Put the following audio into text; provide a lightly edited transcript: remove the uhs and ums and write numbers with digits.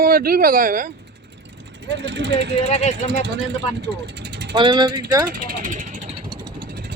ডুইবা যায় না? পানি না দিকটা।